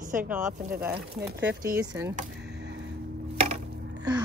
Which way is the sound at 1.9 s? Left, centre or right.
Centre.